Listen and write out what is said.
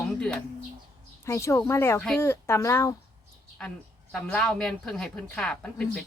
2 เดือน ให้โชคมาแล้วคือตำเล่า อันตำเล่าวแม่นเพิ่งให้เพิ่นคาบมันเป็นไป